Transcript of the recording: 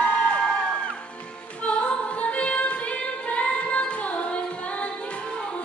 Oh, love you, be friend, I'll go and find you.